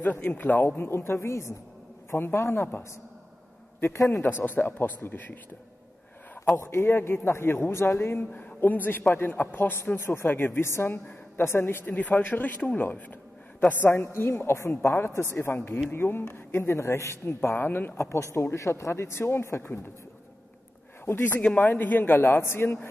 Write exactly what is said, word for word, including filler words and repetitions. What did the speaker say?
Wird im Glauben unterwiesen von Barnabas. Wir kennen das aus der Apostelgeschichte. Auch er geht nach Jerusalem, um sich bei den Aposteln zu vergewissern, dass er nicht in die falsche Richtung läuft, dass sein ihm offenbartes Evangelium in den rechten Bahnen apostolischer Tradition verkündet wird. Und diese Gemeinde hier in Galatien